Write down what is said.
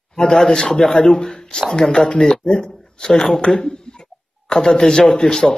Hajde, hajde, s'kom ja kalu, që të nga të mirë, sa i kokë? 46.7.